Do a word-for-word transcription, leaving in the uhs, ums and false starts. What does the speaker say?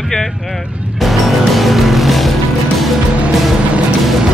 Okay, all right.